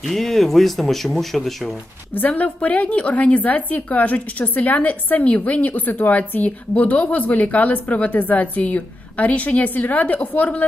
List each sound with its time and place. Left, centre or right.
0.0 s speech: centre
2.1 s a woman's voice: left